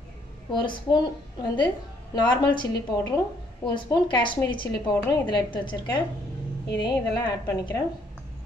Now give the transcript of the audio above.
ஒரு ஸ்பூன் வந்து normal chilli பவுடரும் ஒரு ஸ்பூன் காஷ்மீரி சில்லி பவுடரும் இதில் எடுத்து வச்சுருக்கேன். இதையும் இதெல்லாம் ஆட் பண்ணிக்கிறேன்.